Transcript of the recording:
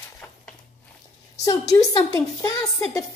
So do something fast, said the